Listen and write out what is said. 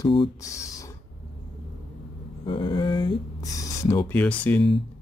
Toots. Alright, no piercing.